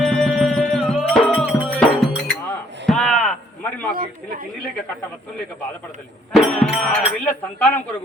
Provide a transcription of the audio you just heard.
మరి మాకు చిన్న తిండి లేక కట్ట వస్తువు లేక బాధపడతలేదు. వెళ్ళే సంతానం కొరకు.